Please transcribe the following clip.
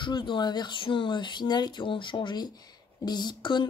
Choses dans la version finale qui auront changé, les icônes.